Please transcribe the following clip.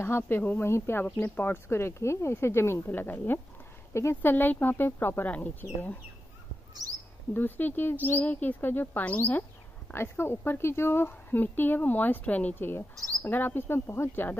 जहाँ पे हो वहीं पे आप अपने पॉट्स को रखिए, इसे ज़मीन पे लगाइए, लेकिन सनलाइट वहाँ पे प्रॉपर आनी चाहिए। दूसरी चीज़ ये है कि इसका जो पानी है, इसका ऊपर की जो मिट्टी है वो मॉइस्ट रहनी चाहिए। अगर आप इसमें बहुत ज़्यादा